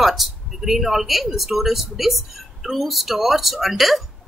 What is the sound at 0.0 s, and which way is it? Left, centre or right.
Speech, centre.